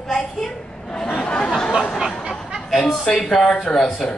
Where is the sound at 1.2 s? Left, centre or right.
Left.